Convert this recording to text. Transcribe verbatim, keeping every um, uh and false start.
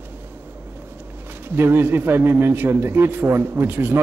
There is, if I may mention, the eighth one, which is not.